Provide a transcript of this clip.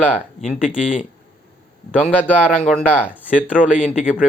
ఇంటికి, దొంగ ద్వారం గుండా శత్రువుల ఇంటికి.